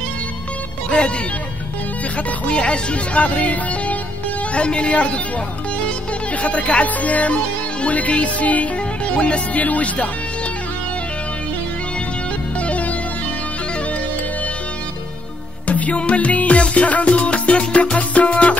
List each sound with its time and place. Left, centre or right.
0.8 s music: left
2.4 s speech: left
4.6 s speech: left
6.4 s speech: left
7.8 s music: left
9.1 s speech: left
12.6 s music: left
15.6 s music: left